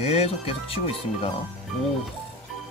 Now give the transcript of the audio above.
계속 계속 치고 있습니다. 오.